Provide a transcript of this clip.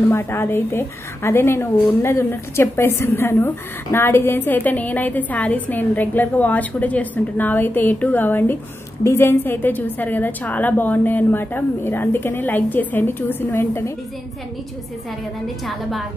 అనమాట. అదైతే అదే నేను ఉన్నది ఉన్నట్లు చెప్పేస్తున్నాను. నా డిజైన్స్ అయితే నేనైతే శారీస్ నేను రెగ్యులర్గా వాష్ కూడా చేస్తుంటున్నాను. నావైతే ఎటు కావండి. డిజైన్స్ అయితే చూసారు కదా, చాలా బాగున్నాయి అనమాట. మీరు అందుకనే లైక్ చేసేయండి చూసిన వెంటనే. డిజైన్స్ అన్నీ చూసేసారు కదండి, చాలా బాగా.